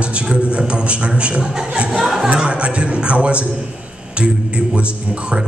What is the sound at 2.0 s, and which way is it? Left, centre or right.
Speech, centre.